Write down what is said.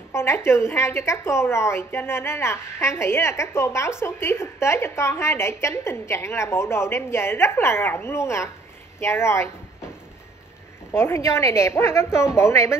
Con đã trừ hao cho các cô rồi, cho nên đó là hoan hỷ là các cô báo số ký thực tế cho con ha, để tránh tình trạng là bộ đồ đem về rất là rộng luôn ạ. Dạ rồi. Bộ voi này đẹp quá ha các cô, bộ này bên.